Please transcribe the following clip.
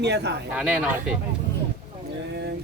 เมียถ่าย แน่นอนสิ หนึ่ง